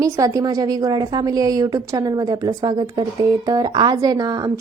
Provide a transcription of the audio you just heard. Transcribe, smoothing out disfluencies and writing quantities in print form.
मी स्वाती, माझ्या we Gorade family या YouTube चॅनलमध्ये आपलं स्वागत करते. तर आज आहे ना आमची.